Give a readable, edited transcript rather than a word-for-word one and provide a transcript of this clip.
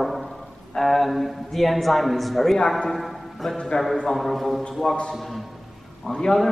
The enzyme is very active, but very vulnerable to oxygen. On the other